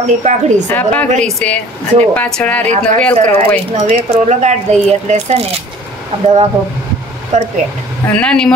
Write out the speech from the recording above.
આપણી પાઘડી છે. આ પાઘડી છે અને પાછળ આ રીતનો વેલક્રો હોય. વેકરો લગાડી દઈએ એટલે છે ને આપણે વાઘો પરફેક્ટ. નાની.